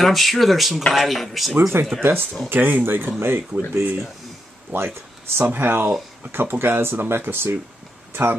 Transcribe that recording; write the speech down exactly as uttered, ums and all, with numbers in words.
And I'm sure there's some gladiator scenes. We would think the best game they could make would be, like, somehow a couple guys in a mecha suit time.